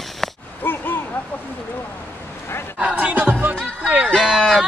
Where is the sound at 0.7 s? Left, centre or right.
Left.